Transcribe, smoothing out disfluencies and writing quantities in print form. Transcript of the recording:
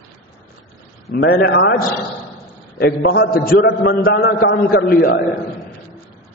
मैंने आज एक बहुत जुर्रतमंदाना काम कर लिया है।